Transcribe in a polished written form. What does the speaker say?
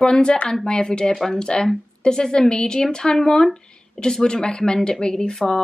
Bronzer and my everyday bronzer. This is the medium tan one. I just wouldn't recommend it really for